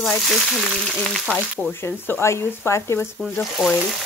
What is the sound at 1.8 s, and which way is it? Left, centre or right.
Speech, left.